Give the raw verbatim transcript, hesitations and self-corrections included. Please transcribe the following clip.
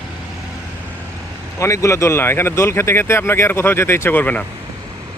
অনেকগুলো দোলনা। এখানে দোল খেতে খেতে আপনাকে আর কোথাও যেতে ইচ্ছে করবে না।